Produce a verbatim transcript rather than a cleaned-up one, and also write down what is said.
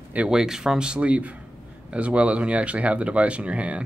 It wakes from sleep as well as when you actually have the device in your hand.